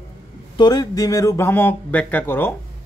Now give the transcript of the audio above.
তড়িৎ দ্বিমেরু ভ্রামক ব্যাখ্যা করো।